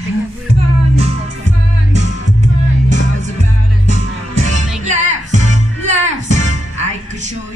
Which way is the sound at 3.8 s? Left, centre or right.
Right.